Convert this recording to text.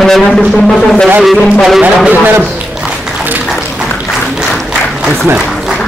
Assistant Professor, JBN College. Madam, please, madam. Yes, ma'am.